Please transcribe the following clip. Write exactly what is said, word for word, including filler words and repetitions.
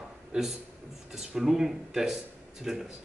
ist das Volumen des Zylinders.